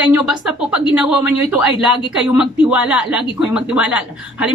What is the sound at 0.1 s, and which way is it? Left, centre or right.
A woman's voice, centre.